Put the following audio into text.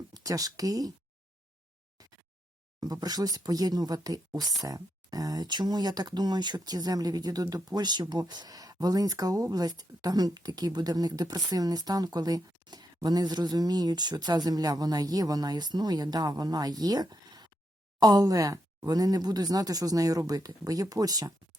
Тяжкий, бо прийшлося поєднувати усе. Чому я так думаю, що ті землі відійдуть до Польщі? Бо Волинська область, там такий буде в них депресивний стан, коли вони зрозуміють, що ця земля, вона є, вона існує, да, вона є, але вони не будуть знати, що з нею робити, бо є Польща.